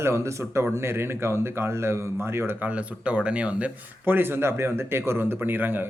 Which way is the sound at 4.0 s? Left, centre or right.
Right.